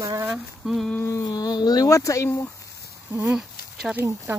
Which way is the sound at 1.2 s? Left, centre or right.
Left.